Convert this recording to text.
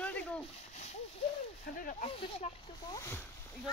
Entschuldigung. Hat er gerade abgeschlachtet?